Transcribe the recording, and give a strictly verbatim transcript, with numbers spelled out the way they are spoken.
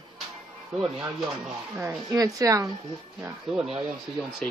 如果你要用哈，哎，因为这样，如果你要用是用这。